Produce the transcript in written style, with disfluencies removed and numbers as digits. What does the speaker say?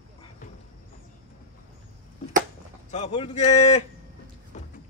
자, 볼 2개.